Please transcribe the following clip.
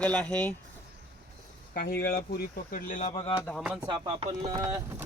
आहे. काही वेळापूर्वी पकडलेला बघा धामण साप आपण.